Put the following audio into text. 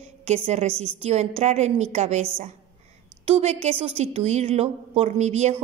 que se resistió a entrar en mi cabeza. Tuve que sustituirlo por mi viejo.